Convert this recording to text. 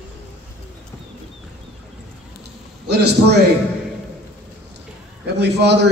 Let us pray. Heavenly Father,